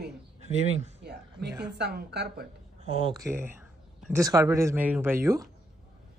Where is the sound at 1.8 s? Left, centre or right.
Right.